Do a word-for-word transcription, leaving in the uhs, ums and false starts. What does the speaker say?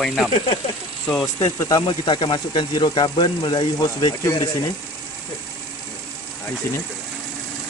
enam. So stage pertama kita akan masukkan zero carbon melalui hose vacuum di sini. Di sini.